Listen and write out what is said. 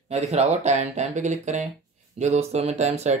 यहाँ दिख रहा होगा टाइम, टाइम पे क्लिक करें। जो दोस्तों हमें टाइम सेट।